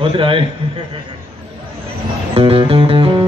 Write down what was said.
Otra vez.